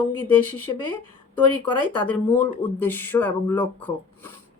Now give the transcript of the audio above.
জঙ্গি দেশ হিসেবে তৈরি করাই তাদের মূল উদ্দেশ্য এবং লক্ষ্য।